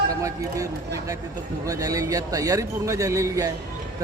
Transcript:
कार्यक्रमाची जी रूपरेखा आहे ती तर पूर्ण झालेली आहे, तयारी पूर्ण झालेली आहे.